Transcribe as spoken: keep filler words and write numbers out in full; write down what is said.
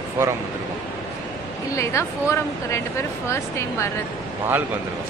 Forum வந்துருக்கோம். இல்லை, இதான் ஃபோரம்க்கு ரெண்டு பேரும் ஃபர்ஸ்ட் டைம் வர்றது. மாலுக்கு வந்துருக்கோம்.